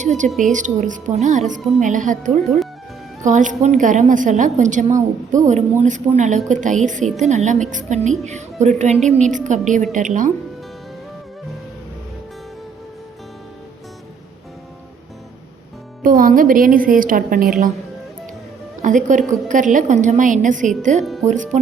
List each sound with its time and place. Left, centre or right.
0.0 s a woman's voice: right
0.3 s a woman's voice: centre
0.5 s a woman's voice: right
16.0 s a woman's voice: right
18.8 s a woman's voice: right